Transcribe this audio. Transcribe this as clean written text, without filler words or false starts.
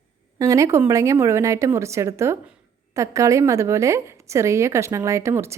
അങ്ങനെ കുമ്പളങ്ങ മുഴുവനായിട്ട് മുറിച്ചെടുത്തു. തക്കാളിയും അതുപോലെ ചെറിയ കഷ്ണങ്ങളായിട്ട് മുറിച്ചെടുത്തു.